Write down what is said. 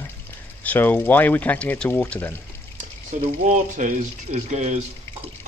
So why are we connecting it to water then? So the water is